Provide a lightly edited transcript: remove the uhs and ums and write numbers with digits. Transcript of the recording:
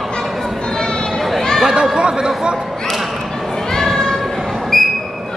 Vai dar o ponto? Vai dar o ponto?